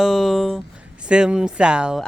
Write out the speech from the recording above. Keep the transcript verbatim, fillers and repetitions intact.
ซึมเศร้า.